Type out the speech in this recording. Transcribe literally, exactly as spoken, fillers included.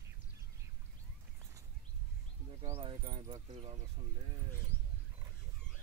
देखा भाई कहीं भक्त बाबा सुन ले।